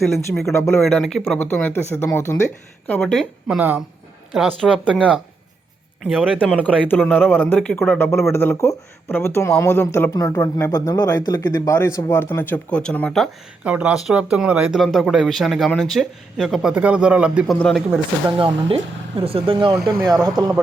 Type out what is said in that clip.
పరిశీలించి మీకు డబ్బులు వేయడానికి ప్రభుత్వం అయితే సిద్ధమవుతుంది. కాబట్టి మన రాష్ట్ర వ్యాప్తంగా ఎవరైతే మనకు రైతులు ఉన్నారో వారందరికీ కూడా డబ్బుల విడుదలకు ప్రభుత్వం ఆమోదం తెలుపునటువంటి నేపథ్యంలో రైతులకి ఇది భారీ శుభవార్తనే చెప్పుకోవచ్చు అనమాట. కాబట్టి రాష్ట్ర వ్యాప్తంగా ఉన్న రైతులంతా కూడా ఈ విషయాన్ని గమనించి ఈ యొక్క పథకాల ద్వారా లబ్ధి పొందడానికి మీరు సిద్ధంగా ఉండండి. మీరు సిద్ధంగా ఉంటే మీ అర్హతలను